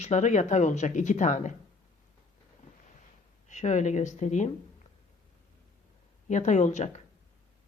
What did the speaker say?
Uçları yatay olacak iki tane. Şöyle göstereyim. Yatay olacak.